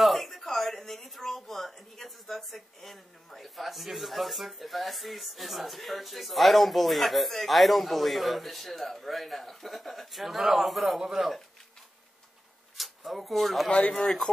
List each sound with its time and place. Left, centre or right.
0.0 s speech: centre
12.7 s speech: centre
13.7 s speech: left